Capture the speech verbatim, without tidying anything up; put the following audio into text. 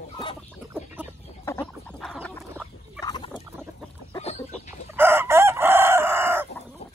(no speech)